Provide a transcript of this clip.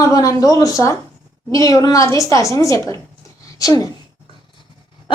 Abonem de olursa bir de yorumlarda isterseniz yaparım. Şimdi.